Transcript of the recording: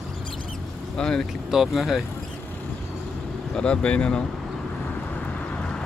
Tá vendo que top, né, velho? Parabéns, né, não?